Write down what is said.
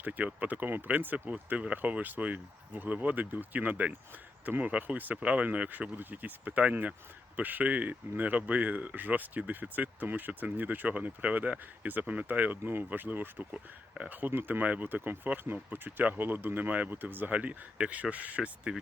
Таки, от по такому принципу ти враховуєш свої вуглеводи, білки на день. Тому рахуй все правильно, якщо будуть якісь питання, пиши, не роби жорсткий дефіцит, тому що це ні до чого не приведе. І запам'ятай одну важливу штуку. Худнути має бути комфортно, почуття голоду не має бути взагалі. Якщо щось ти